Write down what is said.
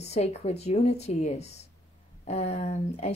Sacred unity is. And